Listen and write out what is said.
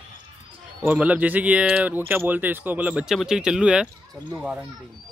और मतलब जैसे कि ये वो क्या बोलते हैं इसको, मतलब बच्चे बच्चे की चल्लू है, चल्लू गारंटी।